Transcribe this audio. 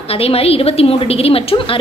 அதே மாதிரி 23 டிகிரி மற்றும்